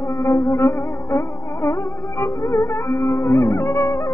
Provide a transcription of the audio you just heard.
ம்.